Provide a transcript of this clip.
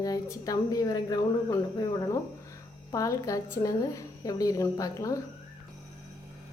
ஆயிடுச்சு. தம்பி வேறு கிரவுண்டுக்கு கொண்டு போய் விடணும். பால் காய்ச்சினது எப்படி இருக்குன்னு பார்க்கலாம்.